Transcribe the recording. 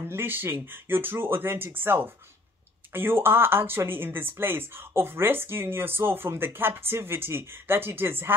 Unleashing your true authentic self. You are actually in this place of rescuing your soul from the captivity that it has had.